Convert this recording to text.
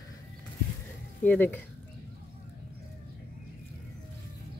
ये देख।